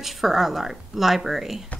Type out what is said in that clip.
For our library.